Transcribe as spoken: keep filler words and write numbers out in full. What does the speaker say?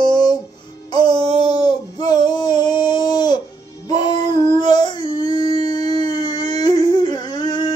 Of the Brave.